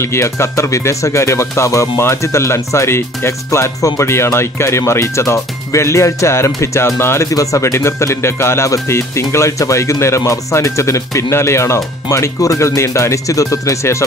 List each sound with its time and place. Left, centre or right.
0.0 s speech: left
7.2 s speech: left